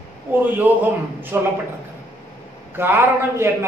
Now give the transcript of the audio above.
ஒரு யோகம் சொல்லப்பட்டிருக்கிறது. காரணம் என்ன?